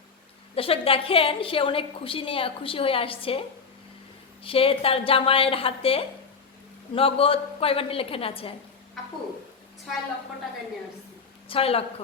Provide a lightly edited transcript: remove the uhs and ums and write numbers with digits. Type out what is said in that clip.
দর্শক দেখেন, সে অনেক খুশি হয়ে আসছে। সে তার জামাইয়ের হাতে নগদ কয় বান্ডিল এখানে আছে? আপু, 6 লক্ষ টাকা নিয়ে আসছি। 6 লক্ষ।